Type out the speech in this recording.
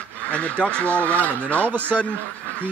And the ducks were all around him. Then all of a sudden, he